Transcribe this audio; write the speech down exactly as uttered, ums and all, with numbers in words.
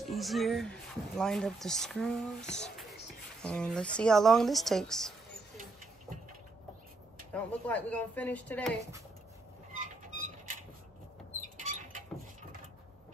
Easier. Lined up the screws, and let's see how long this takes. Don't look like we're gonna finish today.